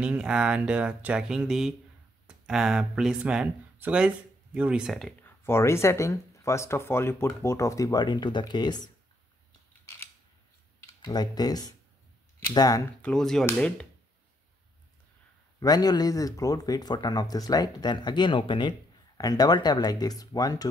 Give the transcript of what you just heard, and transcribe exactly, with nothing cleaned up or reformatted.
And uh, checking the uh, placement. So guys, you reset it. For resetting, first of all you put both of the bud into the case like this, then close your lid. When your lid is closed, wait for turn off this light, then again open it and double tap like this, one two.